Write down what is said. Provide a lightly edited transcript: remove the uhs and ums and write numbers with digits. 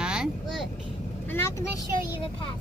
Look, I'm not going to show you the path.